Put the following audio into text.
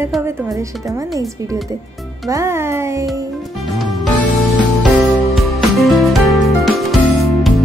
দেখা হবে তোমাদের সাথে আমার নেক্সট ভিডিওতে। বাই।